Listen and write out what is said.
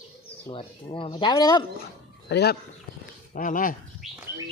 หนวดงามอาจารย์ไปเลยครับสวัสดีครับ มามา